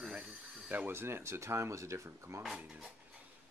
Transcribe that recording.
Right? That wasn't it. So time was a different commodity then.